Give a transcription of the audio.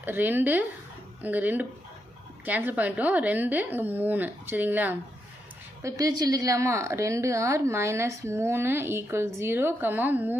ரெண்டு இங்கே ரெண்டு கேன்சல் பண்ணிட்டோம். ரெண்டு இங்கே மூணு, சரிங்களா? இப்போ பிரித்து எழுதிக்கலாமா? 2 R minus 3 equal 0 comma.